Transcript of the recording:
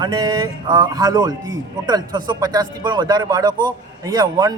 અને હાલોલથી ટોટલ 650થી પણ વધારે બાળકો અહીંયા વન.